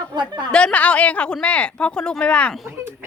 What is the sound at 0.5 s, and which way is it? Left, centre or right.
A woman's voice, centre.